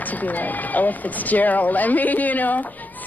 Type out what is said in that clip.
To be like Ella Fitzgerald, I mean, you know.